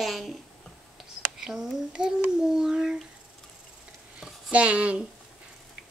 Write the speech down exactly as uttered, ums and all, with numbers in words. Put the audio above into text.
Then just add a little more. Then.